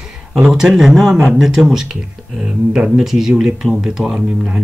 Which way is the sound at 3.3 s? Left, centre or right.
Right.